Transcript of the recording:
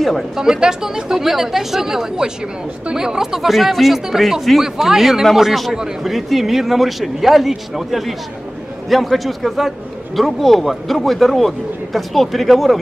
Делать? Та не те, що не ми не те, що не хочемо. Ми просто вважаємо, що з тими, хто вбиває, не можна говорити. Прийти к мирному решению. Я лично, вот я лично, я вам хочу сказать, другой дороги, как стол переговоров.